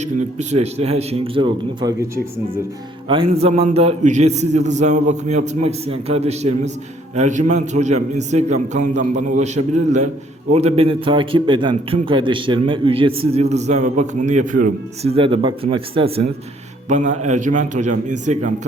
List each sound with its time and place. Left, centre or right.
0.0 s a man's voice: right